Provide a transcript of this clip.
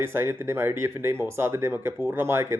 സൈന്യത്തിന്റെയും IDFന്റെയും മൊസാദിന്റെയും ഒക്കെ പൂർണ്ണമായ